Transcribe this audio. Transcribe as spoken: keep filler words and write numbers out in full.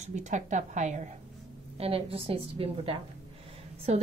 Should be tucked up higher, and it just needs to be moved down. So.